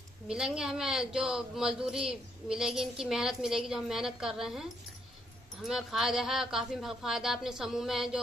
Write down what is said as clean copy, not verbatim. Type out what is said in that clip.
मिलेंगे हमें जो मजदूरी मिलेगी, इनकी मेहनत मिलेगी, जो हम मेहनत कर रहे हैं, हमें फ़ायदा है, काफ़ी फ़ायदा अपने समूह में जो।